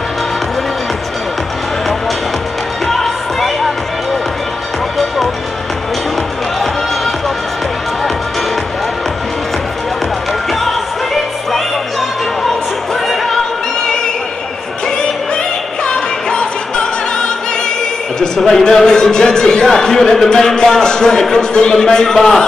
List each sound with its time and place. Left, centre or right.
2.9 s music: centre
16.3 s music: centre
18.2 s speech: centre